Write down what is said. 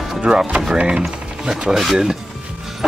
I dropped the grain. That's what I did.